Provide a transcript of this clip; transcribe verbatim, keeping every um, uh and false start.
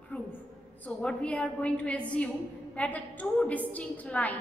Proof. So what we are going to assume that the two distinct lines.